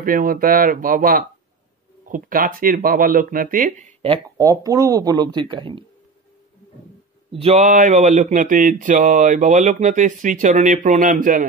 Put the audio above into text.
প্রেমতার বাবা, খুব কাছের বাবা লোকনাথের এক অপরূপ উপলব্ধির কাহিনী। জয় বাবা লোকনাথের জয়। বাবা লোকনাথের শ্রীচরণে প্রণাম জানাই।